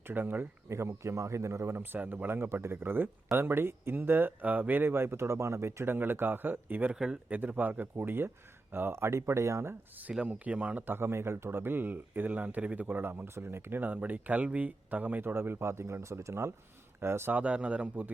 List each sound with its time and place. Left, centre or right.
0.1 s speech: right
0.7 s speech: right
1.8 s speech: right
6.9 s speech: centre
7.3 s speech: right
10.0 s speech: centre
12.9 s speech: right
17.3 s speech: right